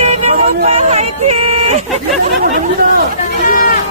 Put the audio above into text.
오빠 화이팅!